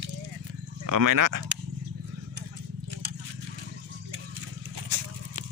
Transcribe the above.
เอาไหมนะ